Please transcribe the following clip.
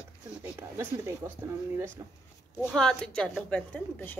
በስንት ደቂቃ ውስጥ ነው የሚበስለው? ውሃ ጥጃለሁ በእንትን።